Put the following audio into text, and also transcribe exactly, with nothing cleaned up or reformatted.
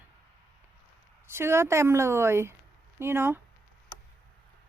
เชื้อเต็มเลย นี่เนาะ